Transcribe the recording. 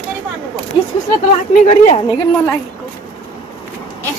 इस्कुसलाई त लाग्ने गरी हानेको नलागेको।